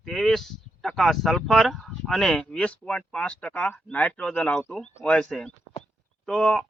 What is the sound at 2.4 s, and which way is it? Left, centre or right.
Speech, left.